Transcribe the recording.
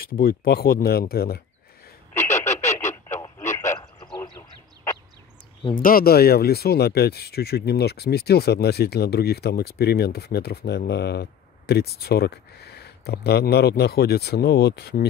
Будет походная антенна. Ты сейчас опять где-то там в лесах заблудился? Да, я в лесу, на 5 чуть-чуть немножко сместился относительно других там экспериментов, метров, наверное, на 30-40. Там народ находится, но вот.